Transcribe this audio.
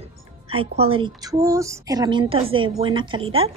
High quality tools, herramientas de buena calidad.